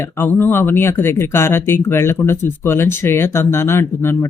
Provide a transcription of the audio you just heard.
అవును, అవని అక్క దగ్గరికి ఆరాధ్య ఇంక వెళ్లకుండా చూసుకోవాలని శ్రేయ తందానా అంటుందన్నమాట.